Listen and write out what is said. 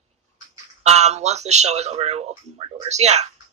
Once the show is over, it will open more doors. Yeah.